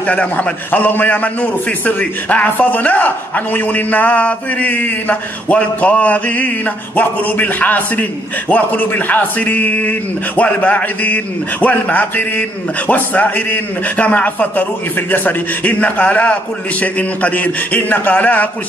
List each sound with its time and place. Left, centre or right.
0.0 s a man's voice: centre